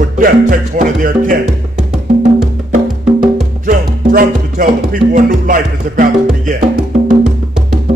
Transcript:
Where death takes one of their kin. Drums to tell the people a new life is about to begin.